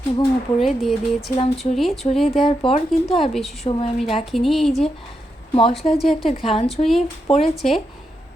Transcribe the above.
এবং উপরে দিয়ে দিয়েছিলাম ছড়িয়ে। ছড়িয়ে দেওয়ার পর কিন্তু আর বেশি সময় আমি রাখিনি। এই যে মশলা যে একটা ঘ্রাণ ছড়িয়ে পড়েছে।